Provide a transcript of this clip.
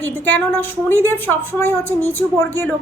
কেননা শনিদেব সবসময় হচ্ছে নিচু বর্গীয়।